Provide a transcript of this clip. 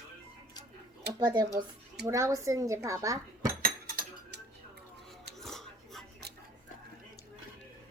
아빠 내가 뭐라고 쓰는지 봐봐.